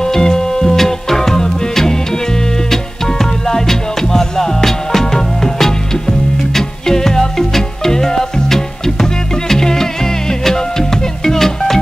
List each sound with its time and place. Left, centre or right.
0.0 s music: left